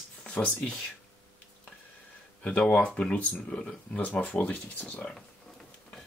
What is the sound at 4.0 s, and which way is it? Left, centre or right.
Speech, left.